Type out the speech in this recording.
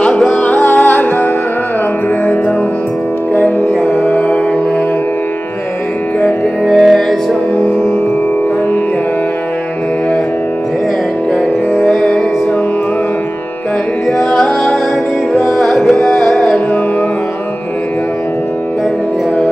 Kalyana Venkatesham Kalyana Venkatesham Kalyani Ragalo.